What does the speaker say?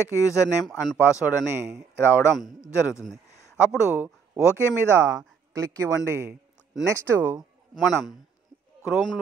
User name and password అని రావడం జరుగుతుంది. అప్పుడు ఓకే మీద క్లిక్ ఇవ్వండి. నెక్స్ట్ మనం క్రోమ్లో.